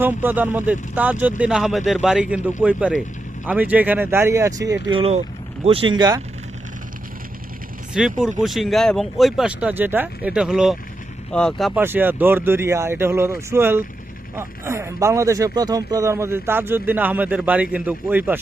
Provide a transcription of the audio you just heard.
প্রথম প্রধানমন্ত্রী তাজউদ্দিন আহমেদের বাড়ি কিন্তু ওই পারে। আমি যেখানে দাঁড়িয়ে আছি এটি হলো গোসিঙ্গা, শ্রীপুর গোসিঙ্গা, এবং ওই পাশটা যেটা, এটা হলো কাপাসিয়া দরদরিয়া। এটা হলো সোহেল বাংলাদেশের প্রথম প্রধানমন্ত্রী তাজউদ্দিন আহমেদের বাড়ি কিন্তু ওই পাশে।